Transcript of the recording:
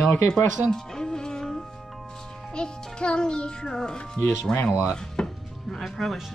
Okay, Preston? Mm-hmm. It's tummy hurt. You just ran a lot. I probably should.